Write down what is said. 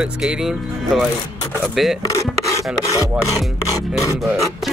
Quit skating for like a bit, kind of stopped watching him, but.